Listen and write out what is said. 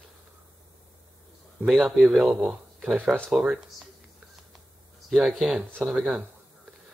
May not be available. Can I fast forward? Yeah, I can. Son of a gun.